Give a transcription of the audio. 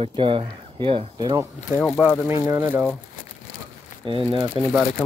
But yeah, they don't bother me none at all. And if anybody comes